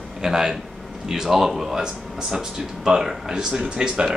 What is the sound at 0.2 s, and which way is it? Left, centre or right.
Speech, centre.